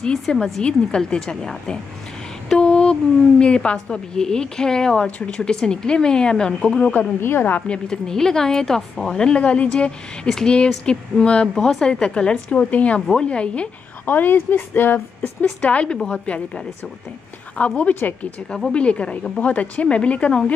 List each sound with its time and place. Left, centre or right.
0.0 s a woman's voice: centre
7.2 s a woman's voice: left
7.6 s a woman's voice: centre
9.2 s a woman's voice: left
14.0 s speech: left
15.6 s speech: left
17.6 s speech: left